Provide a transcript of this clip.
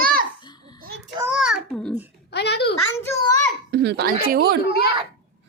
পাঞ্চি উঠ।